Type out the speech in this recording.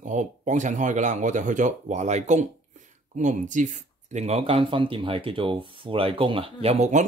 我幫襯開㗎啦，我就去咗華麗宮。咁我唔知另外一間分店係叫做富麗宮啊，有冇？我。